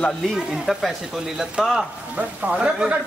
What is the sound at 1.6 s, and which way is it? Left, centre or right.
Speech, centre.